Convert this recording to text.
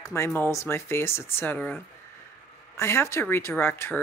My moles, my face, etc. I have to redirect her.